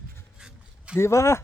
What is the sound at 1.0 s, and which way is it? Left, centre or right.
Speech, left.